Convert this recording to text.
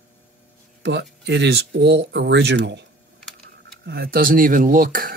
But it is all original. It doesn't even look